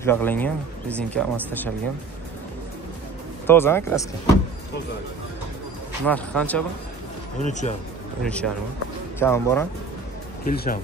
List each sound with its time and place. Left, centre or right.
0.0 s speech: centre
3.4 s speech: centre
6.0 s speech: centre
7.3 s speech: centre
8.2 s speech: centre
10.4 s speech: centre